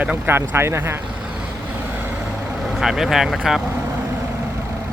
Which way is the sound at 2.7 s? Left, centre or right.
Centre.